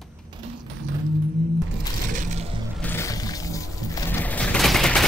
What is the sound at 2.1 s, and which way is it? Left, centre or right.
Crushing, right.